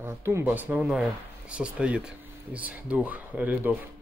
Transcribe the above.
Тумба основная состоит из двух рядов.